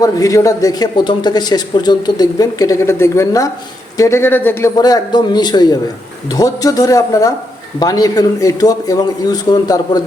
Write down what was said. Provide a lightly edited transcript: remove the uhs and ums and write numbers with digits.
ভিডিওটা দেখে প্রথম থেকে শেষ পর্যন্ত দেখবেন, কেটে কেটে দেখবেন না। কেটে কেটে দেখলে পরে একদম মিস হয়ে যাবে। ধৈর্য ধরে আপনারা বানিয়ে ফেলুন এই টোপ এবং ইউজ করুন, তারপরে।